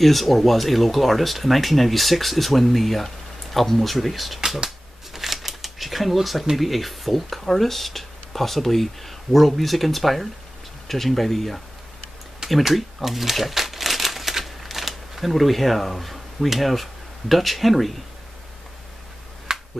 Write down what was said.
Is or was a local artist. In 1996 is when the album was released. So she kind of looks like maybe a folk artist, possibly world music inspired, judging by the imagery on the jacket. Then what do we have? We have Dutch Henry.